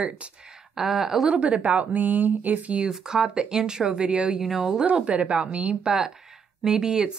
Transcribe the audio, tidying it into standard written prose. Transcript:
A little bit about me. If you've caught the intro video, you know a little bit about me, but maybe it's